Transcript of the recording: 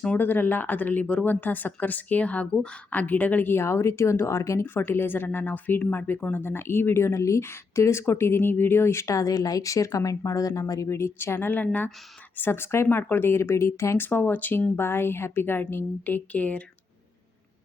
ನೋಡಿದ್ರಲ್ಲ, ಅದರಲ್ಲಿ ಬರುವಂಥ ಸಕ್ಕರ್ಸ್ಗೆ ಹಾಗೂ ಆ ಗಿಡಗಳಿಗೆ ಯಾವ ರೀತಿ ಒಂದು ಆರ್ಗ್ಯಾನಿಕ್ ಫರ್ಟಿಲೈಸರನ್ನು ನಾವು ಫೀಡ್ ಮಾಡಬೇಕು ಅನ್ನೋದನ್ನು ಈ ವಿಡಿಯೋನಲ್ಲಿ ತಿಳಿಸ್ಕೊಟ್ಟಿದ್ದೀನಿ. ವಿಡಿಯೋ ಇಷ್ಟ ಆದರೆ like, share, comment ಮಾಡೋದನ್ನು ಮರಿಬೇಡಿ. ಚಾನಲನ್ನು subscribe ಮಾಡ್ಕೊಳ್ಳದೆ ಇರಬೇಡಿ. Thanks for watching. Bye. Happy gardening. Take care.